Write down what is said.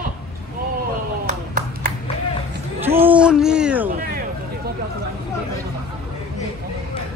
2-0.